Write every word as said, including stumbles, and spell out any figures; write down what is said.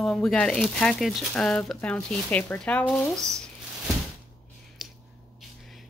We got a package of Bounty paper towels.